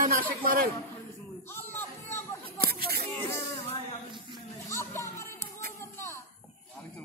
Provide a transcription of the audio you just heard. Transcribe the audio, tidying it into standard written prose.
আশিক মারেন।